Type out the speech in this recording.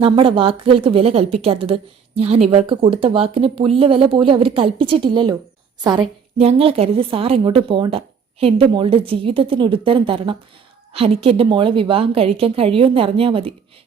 നമ്മുടെ വാക്കുകൾക്ക് വില കൽപ്പിക്കാത്തത്? ഞാൻ ഇവർക്ക് കൊടുത്ത വാക്കിന് പുല്ല് വില പോലും അവർ കൽപ്പിച്ചിട്ടില്ലല്ലോ. സാറേ, ഞങ്ങളെ കരുതി സാർ എങ്ങോട്ട് പോകണ്ട. എന്റെ മോളുടെ ജീവിതത്തിനൊരുത്തരം തരണം. എനിക്ക് എന്റെ മോളെ വിവാഹം കഴിക്കാൻ കഴിയുമെന്ന് അറിഞ്ഞാൽ മതി.